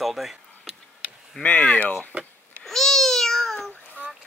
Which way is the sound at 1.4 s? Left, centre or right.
Centre.